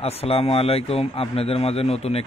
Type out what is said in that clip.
আসসালামু আলাইকুম। আপনাদের মাঝে নতুন।